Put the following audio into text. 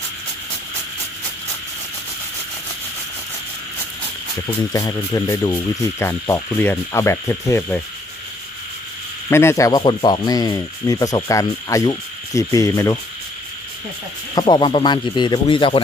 เดี๋ยวพรุ่งนี้จะให้เพื่อนๆได้ดูวิธีการปอกทุเรียนเอาแบบเทพๆเลย ไม่แน่ใจว่าคนปอกนี่มีประสบการณ์อายุกี่ปีไม่รู้ เขาปอกมาประมาณกี่ปีเดี๋ยวพรุ่งนี้จะเอาคน